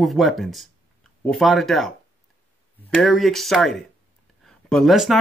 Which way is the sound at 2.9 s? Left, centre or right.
Centre.